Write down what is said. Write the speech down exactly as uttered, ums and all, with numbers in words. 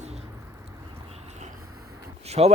সবাই।